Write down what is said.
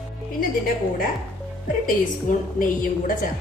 പിന്നെ ഇതിന്റെ കൂടെ ഒരു ടീസ്പൂൺ നെയ്യും കൂടെ ചേർക്കാം.